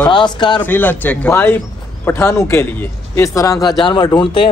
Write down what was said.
खासकर भाई पठानों के लिए इस तरह का जानवर ढूंढते हैं।